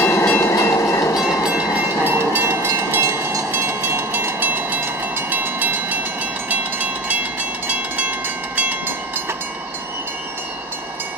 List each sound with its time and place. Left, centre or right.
0.0 s train: left
1.5 s train: centre
2.0 s train: right
7.6 s vehicle: centre
8.5 s train: right